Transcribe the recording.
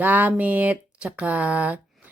Gamit, tsaka